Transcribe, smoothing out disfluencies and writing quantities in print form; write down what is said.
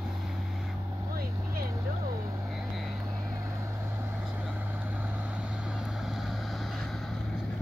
Muy bien, Lu. Bien.